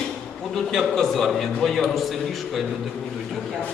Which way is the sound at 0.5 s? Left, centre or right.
Centre.